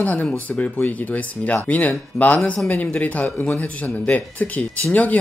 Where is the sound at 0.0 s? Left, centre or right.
Left.